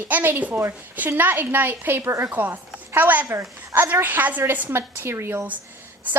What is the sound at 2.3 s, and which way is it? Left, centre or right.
A woman's voice, right.